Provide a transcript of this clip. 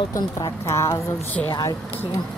Voltando pra casa, o Jack.